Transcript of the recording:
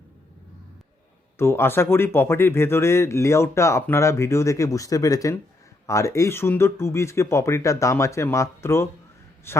তো আশা করি প্রপার্টির ভেতরে লেআউটটা আপনারা ভিডিও দেখে বুঝতে পেরেছেন। আর এই সুন্দর 2 BHK প্রপার্টিটার দাম আছে মাত্র।